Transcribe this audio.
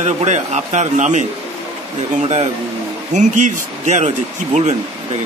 উপরে আপনার নামে এরকম একটা হুমকি দেওয়া রয়েছে, কি বলবেন এটাকে?